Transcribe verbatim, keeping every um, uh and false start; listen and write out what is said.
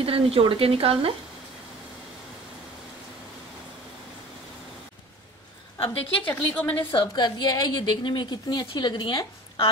तरह निचोड़ के निकालना है। अब देखिए चकली को मैंने सर्व कर दिया है। ये देखने में कितनी अच्छी लग रही है। आप।